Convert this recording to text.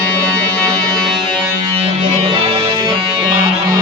(no speech)